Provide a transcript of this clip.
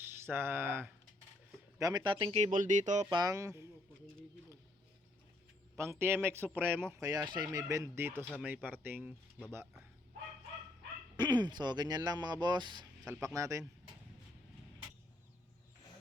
Sa gamit natin cable dito pang TMX Supremo, kaya siya may bend dito sa may parting baba. So ganyan lang mga boss, salpak natin.